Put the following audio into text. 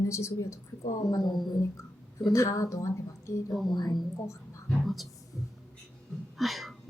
에너지 소비가 더 클 거가 너무 보이니까. 그리고 다 너한테 맡기려고 할 것 같아. 맞아. 아휴.